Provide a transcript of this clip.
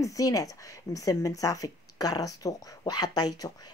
الزينات المسمن صافي قرصتو وحطيته.